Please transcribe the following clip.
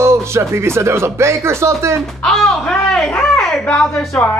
Chef Pee Pee said there was a bank or something. Oh, hey, Bowser, sure.